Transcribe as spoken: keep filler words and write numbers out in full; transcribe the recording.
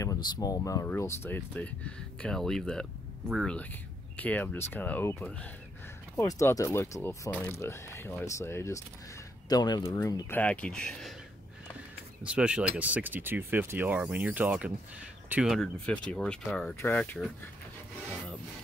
In the small amount of real estate, they kind of leave that rear of the cab just kind of open. I always thought that looked a little funny, but you know, like I say, I just don't have the room to package, especially like a sixty-two fifty R. I mean, you're talking two hundred fifty horsepower tractor. Um,